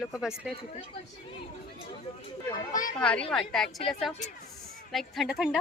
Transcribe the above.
लोक बसले तिथे. भारी वाटतं ॲक्च्युली, असं लाईक थंड थंड.